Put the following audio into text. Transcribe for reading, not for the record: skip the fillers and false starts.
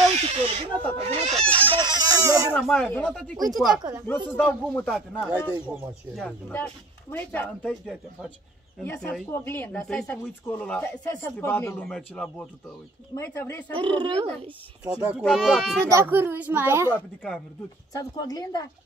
Uite acolo, vină tata, vină tata. Ia vină, Maia, vină tati cu Uite-te acolo. Nu o să-ți dau gumă, tate, na. Ia dă-i guma aceea. Ia, Da, măița, Da, întâi, fii atent, face. Ia să cu oglinda, stai să te uiți acolo la, să te vadă lumea ce la botul tău, uite. Măița, vrei să cu oglinda? Ruj. S-a dat cu Să da cu ruj, Maia. Du-te aproape de cameră, du-te. S-a dus cu oglinda?